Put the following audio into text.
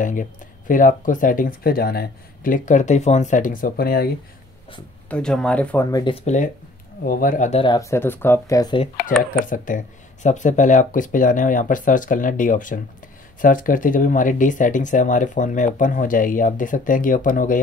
जाएंगे। फिर आपको सेटिंग्स पे जाना है। क्लिक करते ही phone settings open हो जाएगी। तो जो हमारे फ़ोन में display over other apps है तो उसको आप कैसे चेक कर सकते हैं। सबसे पहले आपको इस पर जाना है और यहाँ पर सर्च करना है D option. Search करते ही जब हमारी डी सेटिंग्स है हमारे फ़ोन में ओपन हो जाएगी। आप देख सकते हैं कि ओपन हो गई।